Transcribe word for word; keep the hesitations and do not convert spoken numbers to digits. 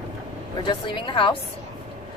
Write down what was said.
We're just leaving the house.